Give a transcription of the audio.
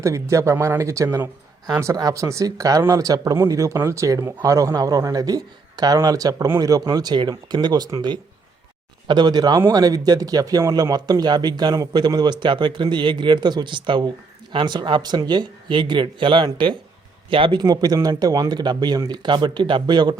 విద్యా ప్రమాణానికి చెందను. Answer option C కారణాలు చెప్పడము, నిరూపణలు చేయడము. ఆరోహణ అవరోహణ అనేది కారణాలు చెప్పడము, నిరూపణలు చేయడం కిందకి వస్తుంది. 10వది, రాము అనే విద్యార్థికి FA1లో మొత్తం 50కి గాను 39 వస్తే అతని క్రింద ఏ గ్రేడ్తో సూచిస్తావు? Answer option A, A grade. ఎలా అంటే 50కి 39 అంటే 100కి 78, కాబట్టి 71.